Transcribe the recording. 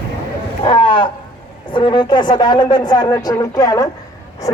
Shri VK Sadanandan സാറിനെ ക്ഷണിക്കുകയാണ്.